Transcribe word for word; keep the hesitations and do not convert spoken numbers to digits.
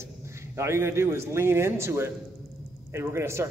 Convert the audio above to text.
Now all you're gonna do is lean into it, and we're gonna start.